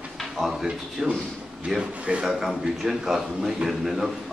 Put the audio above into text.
ազդեցություն եւ պետական բյուջեն կազմում է ելնելով։